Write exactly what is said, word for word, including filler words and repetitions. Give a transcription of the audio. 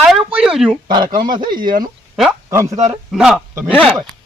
આવ્યું પડ્યું રહ્યું. તારે કામ છે ઈ એનું? હે? કામ છે તારે? ના. તો મેં શું?